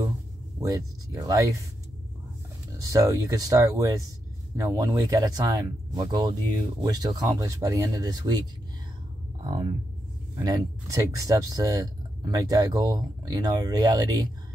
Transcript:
With your life. So you could start with, 1 week at a time. What goal do you wish to accomplish by the end of this week? And then take steps to make that goal, a reality.